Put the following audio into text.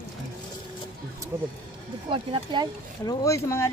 Di ko tilapia. Kaluoy sa mga.